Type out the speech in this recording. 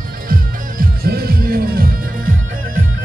Çekmiyor.